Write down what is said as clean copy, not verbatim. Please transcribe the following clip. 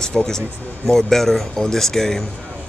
Focus more better on this game.